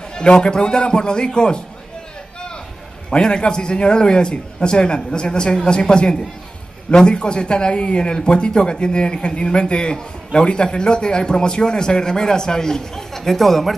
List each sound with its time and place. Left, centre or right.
0.1 s speech: left
3.1 s speech: left; by 13.7 s centre